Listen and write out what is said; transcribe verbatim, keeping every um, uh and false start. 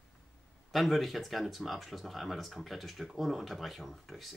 Dann würde ich jetzt gerne zum Abschluss noch einmal das komplette Stück ohne Unterbrechung durchsingen.